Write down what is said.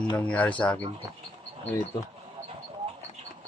Nangyari sa akin to. Ito.